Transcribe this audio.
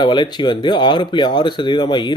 வளர்ச்சி வந்து 6.6%